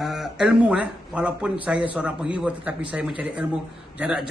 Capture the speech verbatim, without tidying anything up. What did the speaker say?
Uh, ilmu eh, walaupun saya seorang penghibur, tetapi saya mencari ilmu jarak.